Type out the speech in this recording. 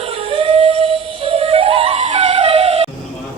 (no speech)